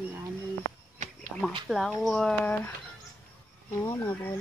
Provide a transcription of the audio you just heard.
Ani, ang mga flower. Oh, mga.